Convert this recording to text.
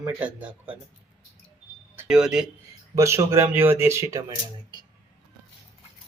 ટમેટા જ નાખવાના. જેવા 200 ગ્રામ જેવા દેશી ટમેટા નાખીએ.